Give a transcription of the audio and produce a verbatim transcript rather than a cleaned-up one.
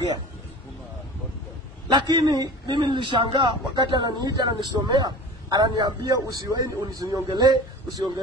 Lakini mimi nilishangaa wakati ananiita, ananisomea, ananiambia usiwahi usiniongelee, usiongelee.